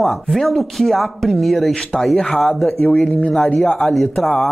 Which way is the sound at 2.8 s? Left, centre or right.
Left.